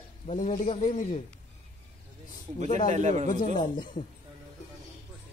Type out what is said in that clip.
भले रेडी कर नहीं रे। वजन डाल। वजन डाल।